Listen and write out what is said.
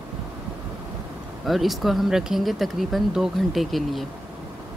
और इसको हम रखेंगे तकरीबन 2 घंटे के लिए।